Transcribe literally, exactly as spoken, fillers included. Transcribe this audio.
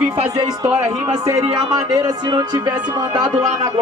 Vim fazer história, rima seria maneira se não tivesse mandado lá na glória.